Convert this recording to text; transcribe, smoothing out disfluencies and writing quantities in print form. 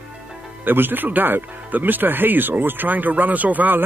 There was little doubt that Mr. Hazel was trying to run us off our